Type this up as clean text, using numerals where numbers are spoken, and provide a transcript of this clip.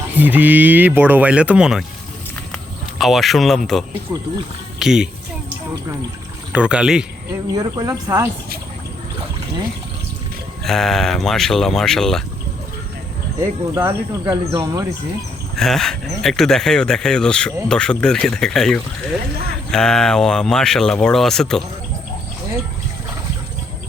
ইরি বড় বাইলে তো মনে হয়, আওয়াজ শুনলাম তো। কি টোরকালি? কইলাম সাইজ। হ্যাঁ, মার্শাল্লাহ মার্শাল্লাহ। এই গোদালি টোরকালি জমরিছে। হ্যাঁ, একটু দেখাইও দেখাইও, দর্শকদেরকে দেখাইও। হ্যাঁ, ও মার্শাল্লাহ, বড় আছে তো।